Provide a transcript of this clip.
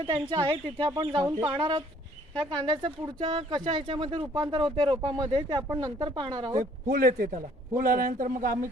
त्यांच्या आहे, तिथे आपण जाऊन पाहणार आहोत. ह्या कांद्याचं पुढच्या कशा ह्याच्यामध्ये रूपांतर होते रोपामध्ये, ते आपण नंतर पाहणार आहोत. ते फुल येते त्याला. फुल आल्यानंतर मग आम्ही.